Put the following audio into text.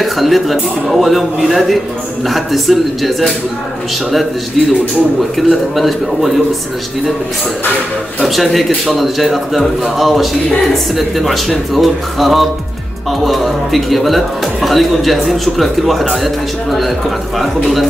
خليت غنيتي بأول يوم ميلادي لحتى يصير الإنجازات والشغلات الجديدة والقوه كلها تتبلش بأول يوم السنة الجديدة بالنسبة لي. فمشان هيك ان شاء الله اللي جاي أقدم أقوى شيء، يمكن السنة 22 تقول خراب أقوى فيك يا بلد. فخليكم جاهزين. شكرا لكل واحد عايدني، شكرا لكم على تفاعلكم بالغنية.